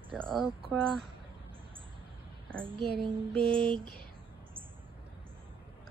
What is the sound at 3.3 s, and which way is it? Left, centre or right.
Speech, centre.